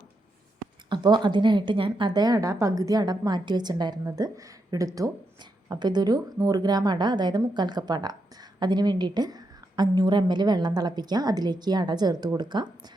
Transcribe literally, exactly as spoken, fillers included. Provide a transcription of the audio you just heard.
അപ്പോൾ അതിനായിട്ട് ഞാൻ അതേ അട പകുതി അട മാറ്റി വെച്ചിട്ടുണ്ടായിരുന്നത് എടുത്തു. അപ്പോൾ ഇതൊരു നൂറ് ഗ്രാം അട, അതായത് മുക്കാൽ കപ്പ് അട. അതിന് വേണ്ടിയിട്ട് അഞ്ഞൂറ് എം എൽ വെള്ളം തിളപ്പിക്കുക. അതിലേക്ക് ഈ അട ചേർത്ത് കൊടുക്കുക.